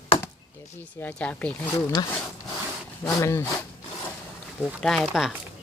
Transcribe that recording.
เดี๋ยวพี่ศิราจะอัปเดตให้ดูเนาะ ว่ามัน ปลูกได้ป่ะ